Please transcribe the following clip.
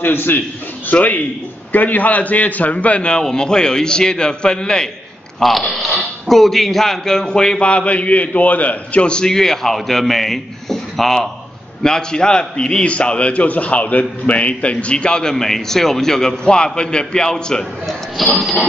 就是，所以根据它的这些成分呢，我们会有一些的分类啊。固定碳跟挥发分越多的，就是越好的煤，啊，那其他的比例少的，就是好的煤，等级高的煤，所以我们就有个划分的标准。